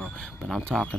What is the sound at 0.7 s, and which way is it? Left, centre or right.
Speech, centre.